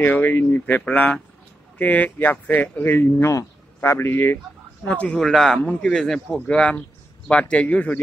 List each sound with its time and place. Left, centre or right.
0.0 s speech: left
3.3 s speech: left
4.8 s speech: centre
6.5 s speech: centre